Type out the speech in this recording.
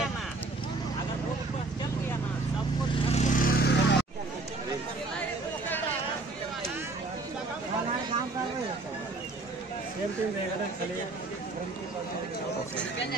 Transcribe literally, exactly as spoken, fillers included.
Same team रहेगा ना खाली।